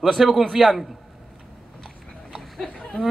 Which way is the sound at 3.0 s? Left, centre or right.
Left.